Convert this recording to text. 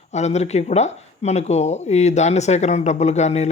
వారందరికీ కూడా మనకు ఈ ధాన్య సేకరణ డబ్బులు కానీ.